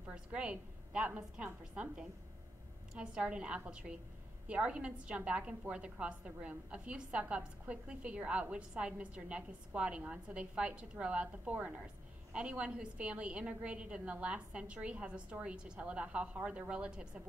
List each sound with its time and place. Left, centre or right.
0.1 s a woman's voice: centre